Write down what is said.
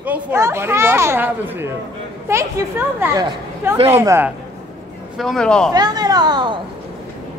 Go for it, buddy. Watch what happens to you. Thank you. Film that. Yeah. Film that. Film it all. Film it all.